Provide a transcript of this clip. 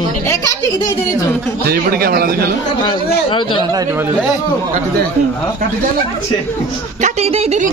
ଏ କାଟିକି ଦେଇଦେଲି। ସେଇପଟେ କ୍ୟାମେରା ଦେଖିଲୁ। କାଟିକି ଦେଇଦେଲି।